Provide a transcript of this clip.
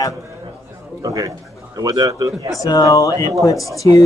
Okay. And what that do? So it puts 2